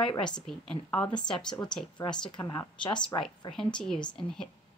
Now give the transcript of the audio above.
Right recipe and all the steps it will take for us to come out just right for him to use in